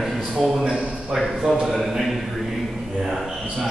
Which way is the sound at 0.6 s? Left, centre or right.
Centre.